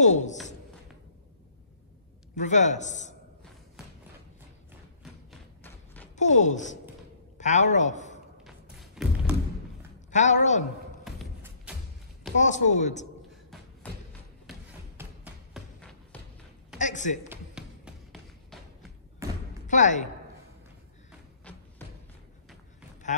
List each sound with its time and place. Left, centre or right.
0.0 s a man's voice: left
2.3 s a man's voice: left
5.0 s thump: centre
6.1 s a man's voice: left
8.7 s music: centre
10.1 s a man's voice: left
11.1 s music: centre
12.4 s a man's voice: left
14.5 s a sound: centre
16.7 s a sound: left
17.3 s tap: centre
19.7 s a man's voice: left
21.5 s music: centre
23.0 s a sound: left